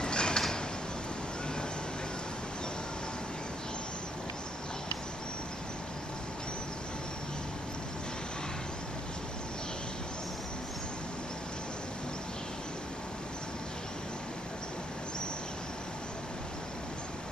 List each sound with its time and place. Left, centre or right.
0.0 s pulleys: left